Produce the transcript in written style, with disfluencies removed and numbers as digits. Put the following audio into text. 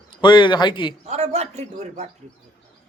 होय, हाय की. अरे, बाटलीत भर, बाटलीत भर.